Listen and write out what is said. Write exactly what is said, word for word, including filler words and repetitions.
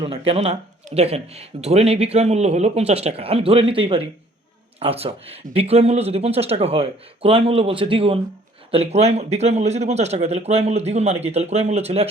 না। কেননা দেখেন, ধরে নেই বিক্রয় মূল্য হলো পঞ্চাশ টাকা, আমি ধরে নিতেই পারি। আচ্ছা, বিক্রয় মূল্য যদি পঞ্চাশ টাকা হয়, ক্রয় মূল্য বলছে দ্বিগুণ, তাহলে ক্রয় বিক্রয় মূল্য যদি পঞ্চাশ টাকা হয়, তাহলে ক্রয় মূল্য দ্বিগুণ মানে কি? তাহলে ক্রয় মূল্য ছিল।